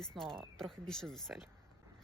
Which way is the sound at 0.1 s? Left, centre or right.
Centre.